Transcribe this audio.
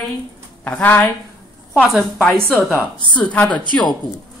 打开，画成白色的是它的旧股。